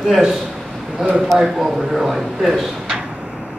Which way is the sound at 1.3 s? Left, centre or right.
Centre.